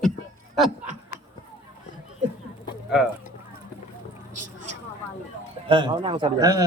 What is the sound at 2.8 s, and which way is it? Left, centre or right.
Speech, centre.